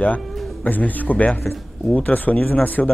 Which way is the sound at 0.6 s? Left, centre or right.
Left.